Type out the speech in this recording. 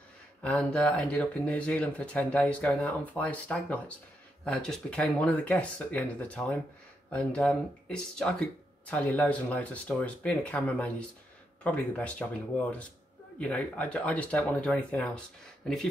And I ended up in New Zealand for 10 days going out on 5 stag nights. Just became one of the guests at the end of the time. And I could tell you loads and loads of stories. Being a cameraman is probably the best job in the world. You know, I just don't want to do anything else. And if you